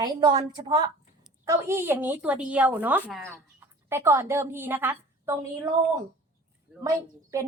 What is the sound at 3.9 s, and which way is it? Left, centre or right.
A woman's voice, centre.